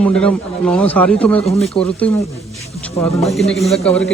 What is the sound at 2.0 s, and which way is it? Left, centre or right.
Speech, centre.